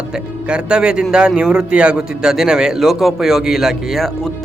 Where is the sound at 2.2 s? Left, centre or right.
Centre.